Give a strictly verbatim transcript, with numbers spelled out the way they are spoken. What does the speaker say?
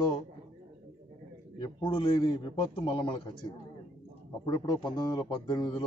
ఎప్పుడు లేని విపత్తు మళ్ళీ మనకు వచ్చింది. అప్పుడెప్పుడో పంతొమ్మిది వందల పద్దెనిమిదిలో.